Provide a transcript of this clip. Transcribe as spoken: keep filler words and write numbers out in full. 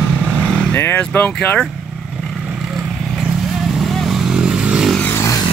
There's Bone Cutter.